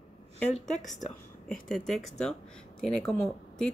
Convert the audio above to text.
El texto. Este texto tiene como título.